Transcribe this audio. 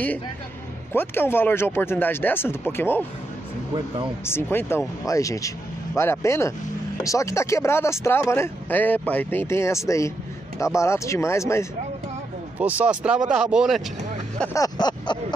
Quanto que é um valor de uma oportunidade dessa do Pokémon? Cinquentão. Cinquentão. Olha aí, gente. Vale a pena? Só que tá quebrada as travas, né? É, pai, tem essa daí. Tá barato demais, mas... Fosse só as travas, tava bom, né?